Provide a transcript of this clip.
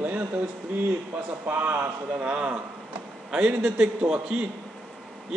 Lenta, eu explico passo a passo, daná. Aí ele detectou aqui. E